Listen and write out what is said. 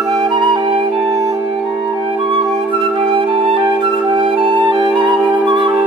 (no speech)